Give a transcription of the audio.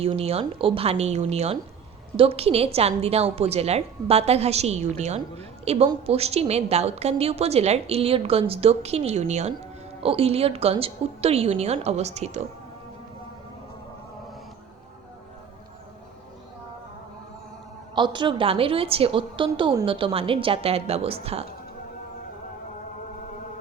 Union ও Bhani union, দক্ষিণে চান্দিনা উপজেলার বাতাঘাসী union এবং পশ্চিমে দাউদকান্দি উপজেলার ইলিয়টগঞ্জ দক্ষিণ ইউনিয়ন ও ইলিয়টগঞ্জ উত্তর ইউনিয়ন অবস্থিত। অত্র গ্রামে রয়েছে অত্যন্ত উন্নত মানের যাতায়াত ব্যবস্থা।